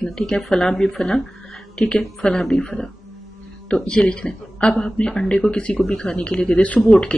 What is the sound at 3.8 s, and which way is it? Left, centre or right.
Speech, left.